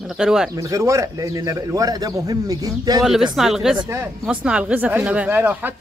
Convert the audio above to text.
من غير ورق. من غير ورق، لأن الورق ده مهم جدا هو اللي بيصنع لتغذية الغذاء، النباتات. مصنع الغذاء في النبات. فلو حتى.